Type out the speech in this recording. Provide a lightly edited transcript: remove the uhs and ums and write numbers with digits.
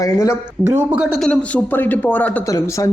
ഫൈനലും. ഗ്രൂപ്പ് ഘട്ടത്തിലും സൂപ്പർ 8 പോരാട്ടത്തിലും.